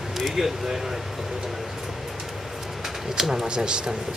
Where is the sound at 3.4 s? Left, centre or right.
Right.